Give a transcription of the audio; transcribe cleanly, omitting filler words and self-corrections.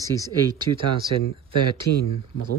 This is a 2013 model.